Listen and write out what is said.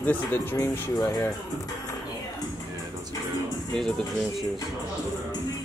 This is the dream shoe right here. Yeah, those are These are the dream shoes.